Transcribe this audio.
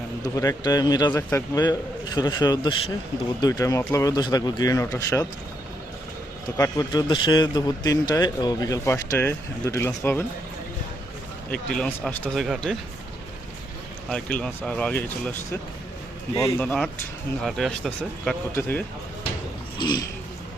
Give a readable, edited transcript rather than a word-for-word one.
দুপুর 1টায় মিরাজ 1 থাকবে সুরেশ্বরের উদ্দেশ্যে, দুপুর 2টায় মতলবের উদ্দেশ্যে থাকবে গ্রিন ওয়াটার 7। তো কাঠপট্টির উদ্দেশ্যে দুপুর 3টায় ও বিকেল 5টায় দুটি লঞ্চ পাবেন। একটি লঞ্চ আসতেছে ঘাটে, আর একটি লঞ্চ আরও আগেই চলে আসছে। বন্ধন 8 ঘাটে আসতেছে কাঠপট্টি থেকে।